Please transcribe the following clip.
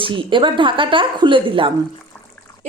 এবার ঢাকাটা খুলে দিলাম।